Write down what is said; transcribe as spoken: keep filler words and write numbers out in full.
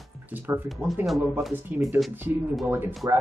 Which is perfect. One thing I love about this team, it does exceedingly well against grass.